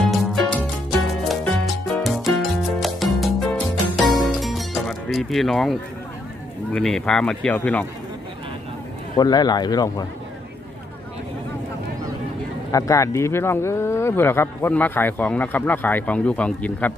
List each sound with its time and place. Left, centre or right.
0.0 s music: centre
6.7 s speech: centre
9.1 s speech: centre
12.7 s speech: centre